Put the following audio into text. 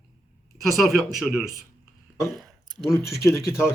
Tasarruf yapmış oluyoruz. Bunu Türkiye'deki